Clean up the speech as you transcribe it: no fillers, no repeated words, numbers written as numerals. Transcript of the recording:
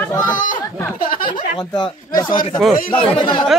अन्त ल सकेछ। ल सबैजनालाई।